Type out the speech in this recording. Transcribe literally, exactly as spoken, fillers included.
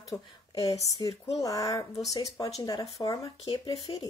É, circular, vocês podem dar a forma que preferir.